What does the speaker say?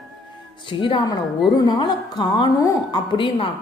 ஸ்ரீராமனை ஒரு நாளை காணும் அப்படின்னா.